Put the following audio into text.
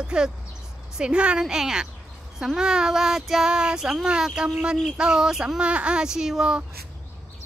คือ ศีลห้านั่นเองอะ สัมมาวาจาสัมมากัมมันโตสัมมาอาชีโว